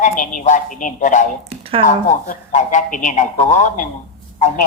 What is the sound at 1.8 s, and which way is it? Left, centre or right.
A man's voice, left.